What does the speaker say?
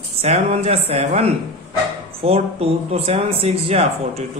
7 1 जा 7, 4 2 तो 7 6 जा 42।